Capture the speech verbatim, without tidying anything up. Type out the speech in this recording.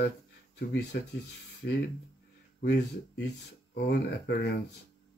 To be satisfied with its own appearance.